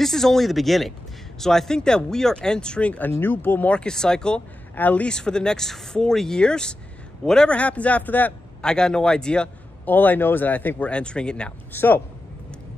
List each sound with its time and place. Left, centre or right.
0.0 s a man's voice: centre